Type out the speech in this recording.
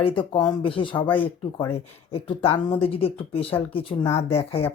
বাড়িতে কম বেশি সবাই একটু করে, একটু তার মধ্যে যদি একটু স্পেশাল কিছু না দেখাই।